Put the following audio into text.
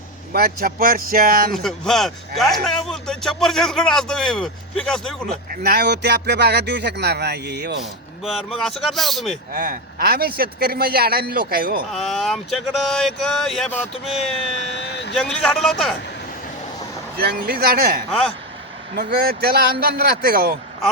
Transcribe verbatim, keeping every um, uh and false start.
बा छप्परशन. बर, काय नाही बोलतोय, छप्पर कडं असतं पीक असतं कुठं? नाही होते, आपल्या भागात देऊ शकणार नाही हो. बर, मग असं करता का तुम्ही? हा. आम्ही शेतकरी म्हणजे अडाणी लोक आहे हो. अं, आमच्याकडं एक हे बघा, तुम्ही जंगली झाडं लावता का? जंगली झाड? हा. मग त्याला अनुदान राहते का हो?